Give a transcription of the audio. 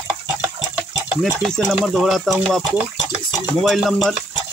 मैं फिर से नंबर दोहराता हूँ आपको, मोबाइल नंबर।